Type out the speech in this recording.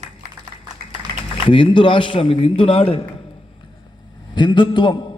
இது இந்து ராஷ்டிரம், இது இந்து நாடு, ஹிந்துத்துவம்.